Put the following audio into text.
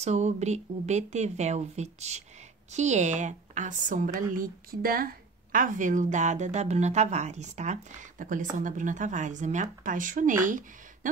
Sobre o BT Velvet, que é a sombra líquida aveludada da Bruna Tavares, tá? Da coleção da Bruna Tavares. Eu me apaixonei. Não.